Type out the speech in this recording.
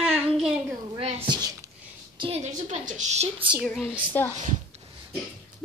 I'm gonna go rest. Dude, there's a bunch of ships here and stuff.